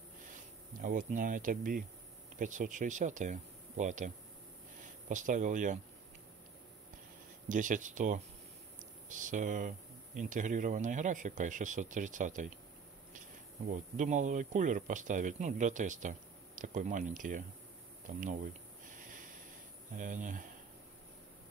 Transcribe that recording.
А вот на это B560 плата поставил я 10100 с интегрированной графикой 630. Вот. Думал кулер поставить, ну, для теста, такой маленький, там новый.